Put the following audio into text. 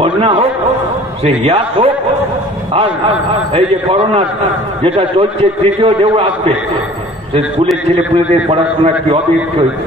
বন্যা হোক, সে ইয়াস হোক, আর এই যে করোনা যেটা চলছে, তৃতীয় ঢেউ আসবে, সে স্কুলের ছেলে পুলেদের পড়াশোনা কি হবে?